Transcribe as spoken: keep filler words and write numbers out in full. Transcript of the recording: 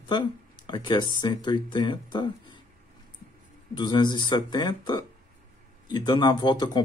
Aqui é cento e oitenta, duzentos e setenta e dando a volta completa.